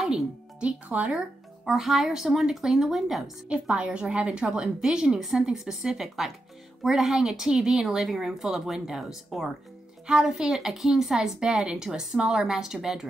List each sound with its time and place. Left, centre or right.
0.6 s speech: right
1.1 s speech: centre
3.4 s speech: right